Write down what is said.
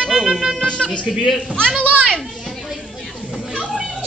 No, no, no, no, no. This could be it. I'm alive!